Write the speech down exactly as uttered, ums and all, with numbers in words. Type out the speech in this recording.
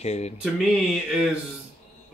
To me is.